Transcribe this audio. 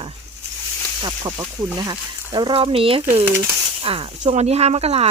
กับขอบพระคุณนะคะ แล้วรอบนี้ก็คือ ช่วงวันที่ 5 มกรา